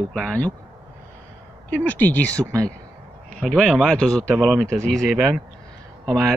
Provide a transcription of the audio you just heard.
Lányok. Úgyhogy most így isszuk meg. Hogy vajon változott-e valamit az ízében, ha már.